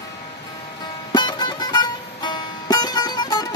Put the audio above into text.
(no speech)